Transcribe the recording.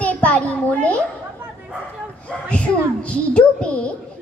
পারি মনে। সূর্যি ডুবে।